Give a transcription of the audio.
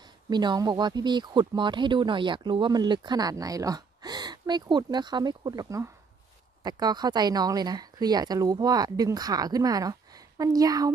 มีน้องบอกว่าพี่บี้ขุดมอสให้ดูหน่อยอยากรู้ว่ามันลึกขนาดไหนเหรอ ไม่ขุดนะคะ ไม่ขุดหรอกเนาะ แต่ก็เข้าใจน้องเลยนะ คืออยากจะรู้เพราะว่าดึงขาขึ้นมาเนาะ มันยาว